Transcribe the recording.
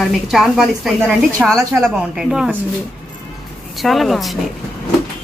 మీకు Chand ball style అండి, చాలా చాలా బాగుంటాయండి మీకు అసలు. చాలా బాగుంది.